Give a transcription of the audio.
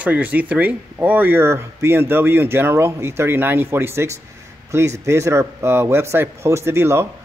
For your Z3 or your BMW in general, E39, E46, please visit our website posted below.